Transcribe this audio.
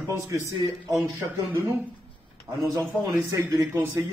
Je pense que c'est en chacun de nous, à nos enfants, on essaye de les conseiller.